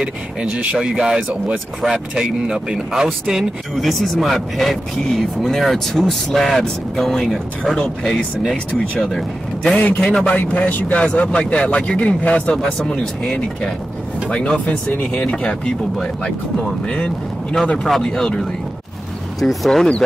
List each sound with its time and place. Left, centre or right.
0.0 s speech: centre
9.1 s speech: centre
9.8 s speech: left
14.9 s speech: left
15.3 s speech: centre
19.4 s speech: centre